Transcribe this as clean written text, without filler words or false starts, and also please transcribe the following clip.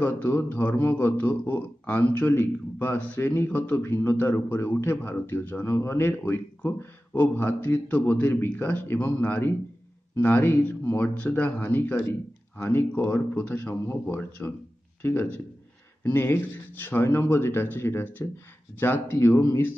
ধর্মগত ও আঞ্চলিক বা শ্রেণীগত ভিন্নতার উপরে উঠে ভারতীয় জনগণের ঐক্য ও ভ্রাতৃত্ববোধের বিকাশ এবং নারীর মর্যাদা হানিকর প্রথাসমূহ বর্জন। ঠিক আছে। নেক্সট 6 নম্বর যেটা আছে সেটা হচ্ছে জাতীয়।